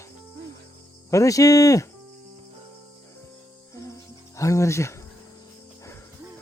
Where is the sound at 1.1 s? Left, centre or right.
Left.